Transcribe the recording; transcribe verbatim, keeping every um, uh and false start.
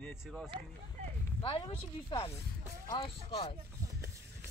چی راست کنی؟ معلومه چی بیفهمی. آشغال.